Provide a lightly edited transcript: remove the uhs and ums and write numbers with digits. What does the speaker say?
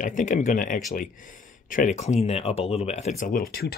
I think I'm going to actually try to clean that up a little bit. I think it's a little too